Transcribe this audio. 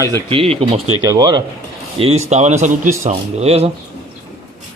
Aqui, que eu mostrei aqui agora, ele estava nessa nutrição, beleza?